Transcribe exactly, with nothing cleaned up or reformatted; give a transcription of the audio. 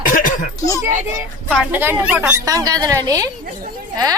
పండుగంటే పూట వస్తాం కదా నాని. ఆ?